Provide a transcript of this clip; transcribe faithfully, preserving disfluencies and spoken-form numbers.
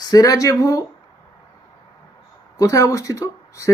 সেরাজেভো কোথায় অবস্থিত?